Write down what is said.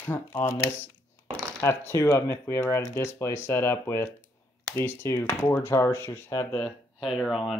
on this. Have two of them if we ever had a display set up with these two forage harvesters, have the header on.